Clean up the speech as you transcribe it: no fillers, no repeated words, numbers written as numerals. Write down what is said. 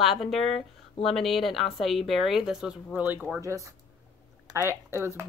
Lavender, lemonade, and acai berry. This was really gorgeous. It was